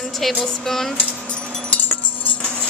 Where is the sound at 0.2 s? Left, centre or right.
Centre.